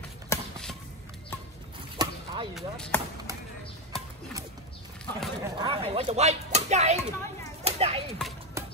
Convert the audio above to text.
Hay quá trời quay. Chạy. Chạy.